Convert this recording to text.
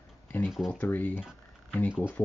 n equal 3, n equal 4.